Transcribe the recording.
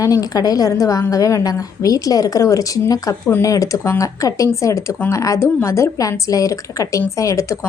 நீங்கள் கடையிலேருந்து வாங்கவே வேண்டாங்க. வீட்டில் இருக்கிற ஒரு சின்ன கப்பு ஒன்று எடுத்துக்கோங்க. கட்டிங்ஸை எடுத்துக்கோங்க. அதுவும் மதர் பிளான்ட்ஸில் இருக்கிற கட்டிங்ஸை எடுத்துக்கோங்க.